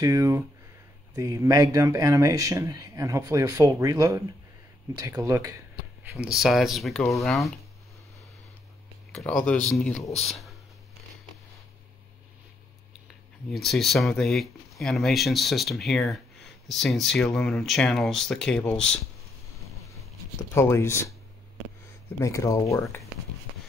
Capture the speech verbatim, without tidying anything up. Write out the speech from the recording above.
To the mag dump animation and hopefully a full reload. And take a look from the sides as we go around. Look at all those needles. You can see some of the animation system here, the C N C aluminum channels, the cables, the pulleys that make it all work.